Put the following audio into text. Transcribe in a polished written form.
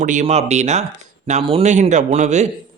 முடியுமா அப்படின்னா, நாம் உண்ணுகின்ற உணவு.